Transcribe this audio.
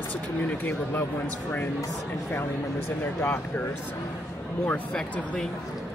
To communicate with loved ones, friends, and family members and their doctors more effectively.